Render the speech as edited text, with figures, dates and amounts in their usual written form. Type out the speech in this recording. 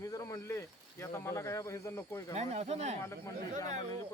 तुम्ही जर म्हणले की आता मला काय ह्याचं नको आहे का? नाही, नाही, असं नाही. मालक म्हणले की आम्हाला.